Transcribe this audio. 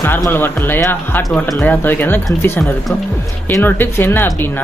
Normal வாட்டர்லையா hot வாட்டர்லையா துவைக்கிறது confusion இருக்கும். என்னோடய டிப்ஸ் என்ன அப்படின்னா,